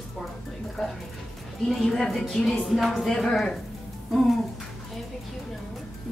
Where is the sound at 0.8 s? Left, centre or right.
Centre.